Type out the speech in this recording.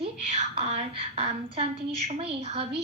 আর চান্টিংয়ের সময় এই হাবি।